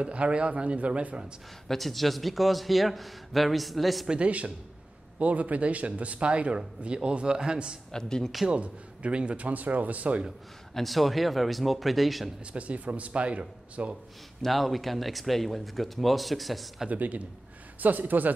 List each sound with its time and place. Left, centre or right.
0.0 s a man's voice: right
1.7 s a man's voice: centre
4.2 s speech: right
7.9 s speech: centre
8.5 s a man's voice: right
9.4 s speech: right
10.7 s a man's voice: centre
12.5 s speech: right
14.4 s a man's voice: centre
16.9 s speech: right
17.7 s speech: right